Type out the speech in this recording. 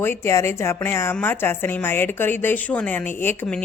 હોય ત્યારે જ આપણે આમાં ચાસણીમાં એડ કરી દઈશું અને આને 1 મિનિટ.